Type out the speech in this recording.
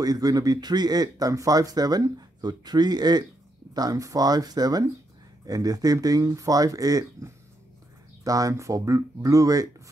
It's going to be 3 8 times 5 7. So 3 8 times 5 7, and the same thing, 5 8 times for blue 8.